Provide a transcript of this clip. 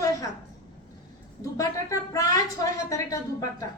6 হাত দুপাট্টাটা, প্রায় 6 হাতের একটা দুপাট্টা।